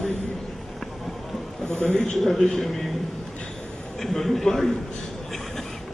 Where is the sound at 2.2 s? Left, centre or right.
Centre.